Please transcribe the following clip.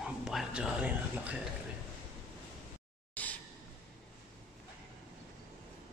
बाहर जा रहे हैं, अल्लाह खैर करे।